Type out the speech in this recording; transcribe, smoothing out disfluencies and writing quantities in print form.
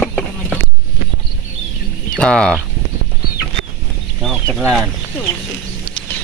Tah. Sok cekelan.